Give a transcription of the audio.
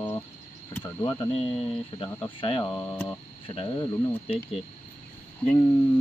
Sawv duab rau nej sawv daws ho tau saib os. Sawv daws lub neej ua teb ces yeej.